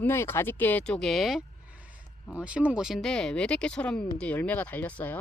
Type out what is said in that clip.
분명히 가지깨 쪽에 심은 곳인데 외대깨처럼 이제 열매가 달렸어요.